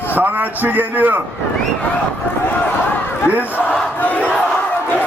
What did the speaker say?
Sanatçı geliyor. Biz.